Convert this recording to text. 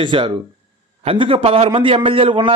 చేశారు. అందుకే 16 మంది ఎమ్మెల్యేలు ఉన్నారు.